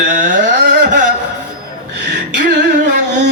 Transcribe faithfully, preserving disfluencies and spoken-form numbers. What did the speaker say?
إلا.